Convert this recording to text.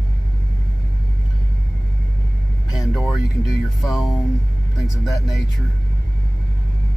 Pandora, you can do your phone, things of that nature.